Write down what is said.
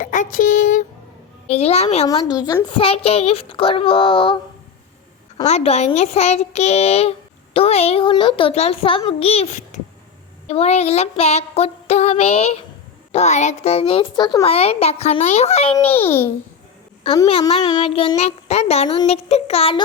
আছে। এগুলো আমি আমার দুজন স্যারকে গিফট করব, আমার ড্রয়িংয়ের স্যারকে। তো এই হলো টোটাল সব গিফট। এবার এগুলো প্যাক করতে হবে। তো আর একটা জিনিস তো তোমাদের দেখানোই হয়নি। আমি আমার ম্যামের জন্য একটা দারুণ দেখতে কালো।